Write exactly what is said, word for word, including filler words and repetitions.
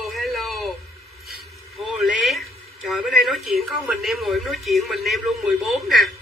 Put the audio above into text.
Hello. Hồ lé. Trời, bữa nay nói chuyện có mình em ngồi em nói chuyện mình em luôn. mười bốn nè.